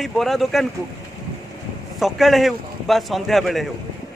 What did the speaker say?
ବରା ଦୋକାନକୁ ସକାଳେ ହେଉ ବା ସନ୍ଧ୍ୟାବେଳେ ହେଉ।